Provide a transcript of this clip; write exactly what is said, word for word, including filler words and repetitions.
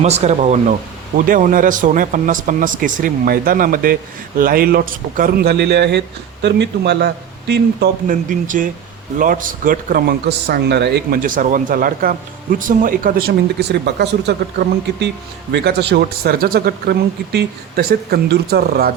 नमस्कार भावांनो, उद्या होणाऱ्या सोन्या पन्नास पन्नास केसरी मैदानामध्ये लाईव्ह लॉट्स पुकारून झालेले आहेत. तर मी तुम्हाला तीन टॉप नंदींचे लॉट्स गट क्रमांक सांगणार आहे. एक म्हणजे सर्वांचा लाडका रुत्सम एकादश हिंद केसरी बकासूरचा गट क्रमांक किती, वेगाचा शेवट सर्जाचा गट क्रमांक किती, तसेच कंदूरचा राजा.